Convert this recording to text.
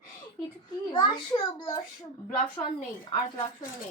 এটা কি? Blossom, blossom. ব্লাশন নেই, আর ব্লাশন নেই।